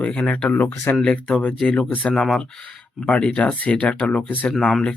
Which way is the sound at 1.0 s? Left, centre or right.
Centre.